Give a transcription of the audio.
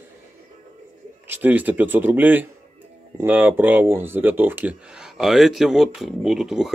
400-500 рублей на оправу заготовки. А эти вот будут выходить.